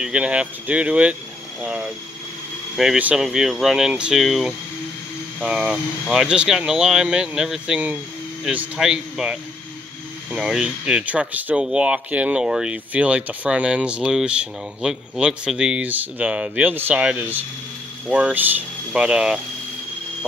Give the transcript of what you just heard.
You're gonna have to do to it. Maybe some of you have run into, I just got an alignment and everything is tight, but you know, your truck is still walking, or you feel like the front end's loose. You know, look for these. The other side is worse, but